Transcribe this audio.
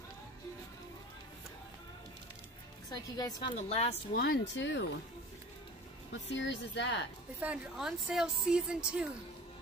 Looks like you guys found the last one, too. What series is that? We found it on sale season 2.